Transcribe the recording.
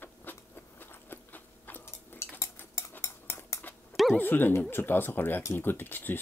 もうすでにちょっと朝から焼肉ってきつい。